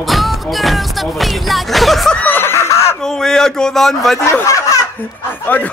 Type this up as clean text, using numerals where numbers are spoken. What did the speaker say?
All the girls stop feet like this. No way I got that on video.